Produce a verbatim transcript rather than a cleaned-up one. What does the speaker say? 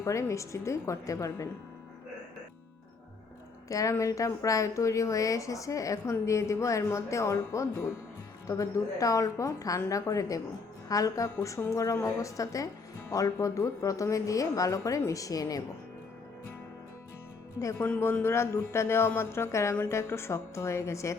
করে মিষ্টি দই করতে পারবেন। ক্যারামেলটা প্রায় তৈরি হয়ে এসেছে। এখন দিয়ে দিব এর মধ্যে অল্প দুধ, তবে দুধটা অল্প ঠান্ডা করে দেব। হালকা কুসুম গরম অবস্থাতে অল্প দুধ প্রথমে দিয়ে ভালো করে মিশিয়ে নেব। দেখুন বন্ধুরা, দুধটা দেওয়া মাত্র ক্যারামেলটা একটু শক্ত হয়ে গেছে।